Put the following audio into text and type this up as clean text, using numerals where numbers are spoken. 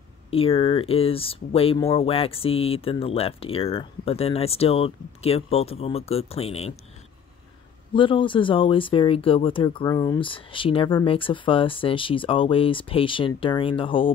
ear is way more waxy than the left ear, but then I still give both of them a good cleaning. Littles is always very good with her grooms. She never makes a fuss and she's always patient during the whole